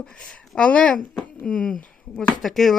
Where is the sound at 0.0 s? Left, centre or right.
Centre.